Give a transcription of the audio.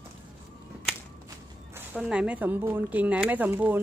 ต้นไหนไม่สมบูรณ์กิ่งไหนไม่สมบูรณ์